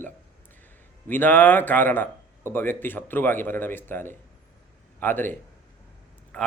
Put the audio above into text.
ವಿನಾಕಾರಣ ಒಬ್ಬ ವ್ಯಕ್ತಿ ಶತ್ರುವಾಗಿ ಪರಿಣಮಿಸ್ತಾನೆ. ಆದರೆ.